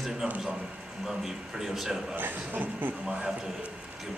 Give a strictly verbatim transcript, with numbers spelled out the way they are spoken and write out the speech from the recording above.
Their numbers on me, I'm gonna be pretty upset about it. So I might have to give